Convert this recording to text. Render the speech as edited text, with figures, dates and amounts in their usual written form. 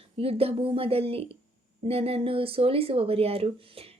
ಯುದ್ಧಭೂಮಿಯಲ್ಲಿ ನನ್ನನ್ನು ಸೋಲಿಸುವವರ್ಯಾರು?